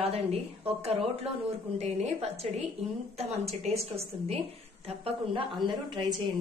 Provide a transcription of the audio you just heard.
కాదండి, ఒక్క రోట్లో నూరుకుంటేనే పచ్చడి ఇంత మంచి టేస్ట్ వస్తుంది. తప్పకుండా అందరూ ట్రై చేయండి.